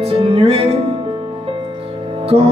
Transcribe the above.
Continuer.